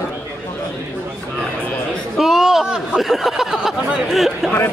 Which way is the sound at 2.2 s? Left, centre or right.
Centre.